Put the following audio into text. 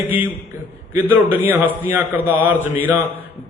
کی کدھر اڈ گئیاں ہستیاں، کردار، ضمیراں۔